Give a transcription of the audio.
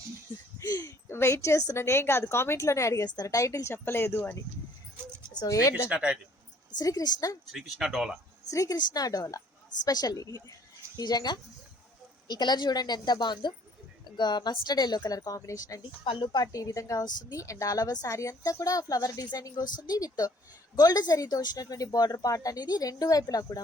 Wait చేస్తున్నాను. ఏం కాదు, కామెంట్లోనే అడిగేస్తారు టైటిల్ చెప్పలేదు అని. సో ఏ శ్రీకృష్ణ టైటిల్. శ్రీకృష్ణ. శ్రీకృష్ణ డోలా. శ్రీకృష్ణ డోలా స్పెషల్లీ. నిజంగా ఈ కలర్ చూడండి ఎంత బాగుందో. Mustard yellow colour combination అండి. పళ్ళు పార్ట్ ఈ విధంగా వస్తుంది. And all over sari అంతా కూడా ఫ్లవర్ డిజైనింగ్ వస్తుంది. విత్ గోల్డ్ జరీతో వచ్చినటువంటి బార్డర్ పార్ట్ అనేది రెండు వైపులా కూడా.